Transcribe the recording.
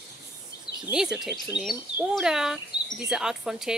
Kinesiotape zu nehmen oder diese Art von Tape.